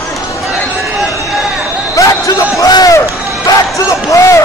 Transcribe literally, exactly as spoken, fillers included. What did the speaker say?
Back to the prayer! Back to the prayer!